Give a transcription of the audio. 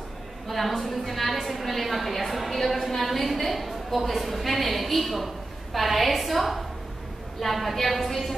podamos solucionar ese problema que le ha surgido personalmente o que surge en el equipo. Para eso, la empatía, como os he dicho.